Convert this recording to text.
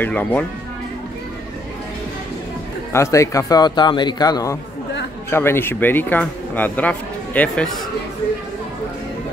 Aici la mall. Asta e cafeaua ta americano. Da. Și a venit și Berica la draft, Efes.